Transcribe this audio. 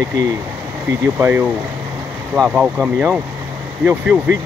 Que pediu para eu lavar o caminhão e eu fiz o vídeo.